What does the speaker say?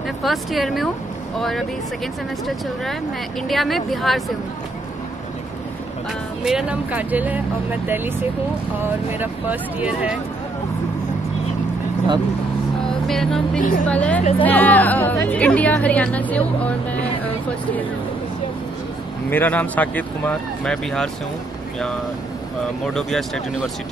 मैं first year में हूँ और अभी सेकेंड सेमेस्टर चल रहा है। मैं इंडिया में बिहार से हूँ। मेरा नाम काजल है और मैं दिल्ली से हूँ और मेरा फर्स्ट ईयर है। मेरा नाम प्रिंसिपल है, मैं इंडिया हरियाणा से हूँ और मैं फर्स्ट ईयर में हूँ। मेरा नाम साकेत कुमार, मैं बिहार से हूँ, यहाँ मोल्डोविया स्टेट यूनिवर्सिटी।